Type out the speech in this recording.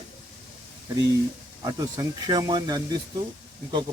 మరి అటు సంక్షేమాన్ని అందిస్తూ ఇంకొక.